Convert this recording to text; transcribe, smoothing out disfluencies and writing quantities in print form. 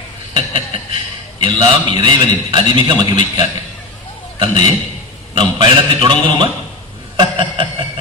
எல்லாம் இறைவனின் அதிமிக மகிமைக்காக. தந்தையே, நம் பயணத்தை தொடங்குவோமா?